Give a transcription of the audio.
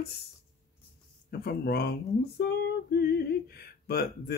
If I'm wrong, I'm sorry. But